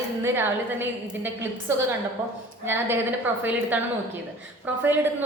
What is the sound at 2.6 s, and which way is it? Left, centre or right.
A woman's voice, centre.